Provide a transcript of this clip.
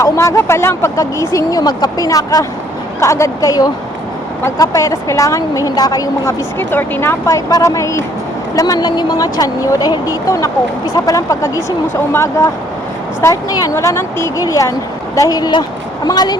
Umaga pa lang, pagkagising nyo, magkape na kaagad kayo. Magkape, tas kailangan may handa kayong mga biscuits or tinapay para may laman lang yung mga tiyan nyo. Dahil dito, nako, umpisa pa lang pagkagising mo sa umaga, start na yan, wala nang tigil yan. Dahil ang mga